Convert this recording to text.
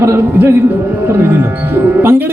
ഇത് പങ്കെടുക്കുന്ന.